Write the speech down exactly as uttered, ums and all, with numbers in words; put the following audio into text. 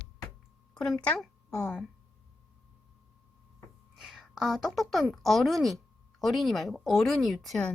구름짱? 어. 아, 똑똑똑 어른이. 어린이 말고 어른이 유치원.